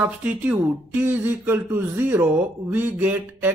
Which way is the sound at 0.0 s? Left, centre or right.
Centre.